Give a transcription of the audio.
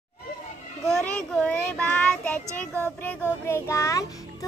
गोरे गोरे बाळ त्याचे गोबरे गोबरे गाल.